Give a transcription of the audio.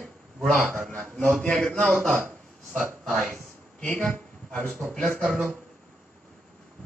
गुणा करना है। तो 9 तिया कितना होता है 27, ठीक है। अब इसको प्लस कर लो।